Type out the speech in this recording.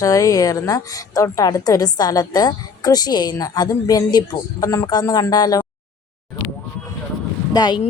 ചേർന്ന് തൊട്ടടുത്തൊരു സ്ഥലത്ത് കൃഷി ചെയ്യുന്നു, അതും ബന്ദിപ്പൂ. അപ്പം നമുക്കതൊന്ന് കണ്ടാലോ. ദാ.